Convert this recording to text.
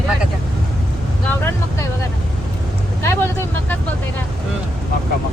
मकाच्या. गावरान मक्का आहे बघा ना. काय बोलतो तुम्ही? मक्काच बोलताय ना? मक्का.